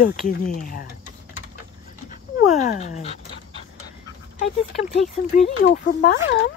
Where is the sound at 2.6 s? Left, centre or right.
Left.